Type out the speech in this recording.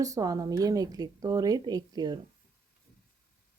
Soğanımı yemeklik doğrayıp ekliyorum.